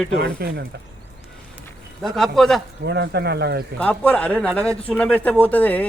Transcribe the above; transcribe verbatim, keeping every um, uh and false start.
మాడిపోయిందంత. దా కాపుకోదా. గోడంతా నల్లగా అయిపోయింది. కాపుకోరా. అరే నల్లగైతే సున్నం వేస్తే పోతుంది.